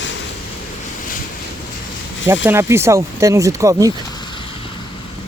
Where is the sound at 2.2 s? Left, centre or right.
Centre.